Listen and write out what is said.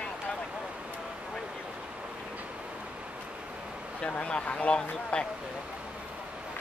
ใช่ไหมมาหางรองนี่แปลกเลย